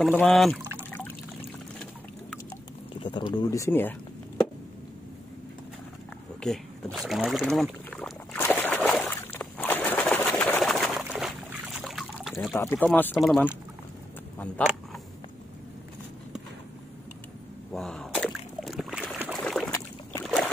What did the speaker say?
Teman-teman. Kita taruh dulu di sini ya. Oke, kita bersihkan lagi teman-teman. Kereta api Thomas teman-teman. Mantap. Wow.